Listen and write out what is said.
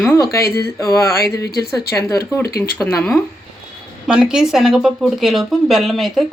ఒక ఐదు విజిల్స్ వచ్చేంత వరకు ఉడికించుకుందాము. మనకి శనగపప్పు ఉడికేలోపు బెల్లం అయితే.